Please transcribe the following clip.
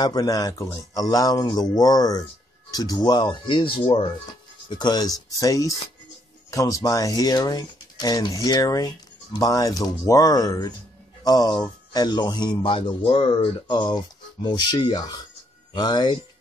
Tabernacling, allowing the word to dwell, his word, because faith comes by hearing, and hearing by the word of Elohim, by the word of Moshiach, right?